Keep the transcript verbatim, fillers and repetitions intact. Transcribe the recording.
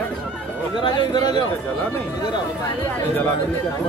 इधर आ जाओ, इधर आ जाओ, जला नहीं, इधर आओ, जला।